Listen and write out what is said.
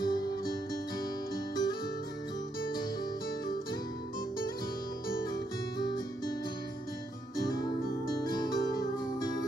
(no speech)